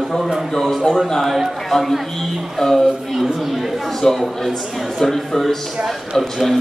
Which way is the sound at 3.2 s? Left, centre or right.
Centre.